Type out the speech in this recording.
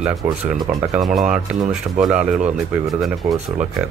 എല്ലാ കോഴ്സുകളുണ്ട്. പണ്ടൊക്കെ നമ്മളെ നാട്ടിൽ നിന്ന് ഇഷ്ടംപോലെ ആളുകൾ വന്ന് ഇപ്പോൾ ഇവർ തന്നെ കോഴ്സുകളൊക്കെ.